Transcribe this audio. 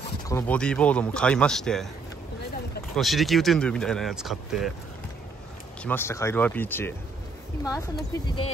このボディーボードも買いまして、このシリキウトゥンドゥみたいなやつ買って来ました、カイルアビーチ。今朝の9時。